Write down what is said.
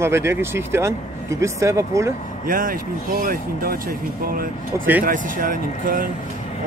Mal bei der Geschichte an. Du bist selber Pole? Ja, ich bin Pole, ich bin Deutscher, ich bin Pole. Okay. Seit 30 Jahren in Köln.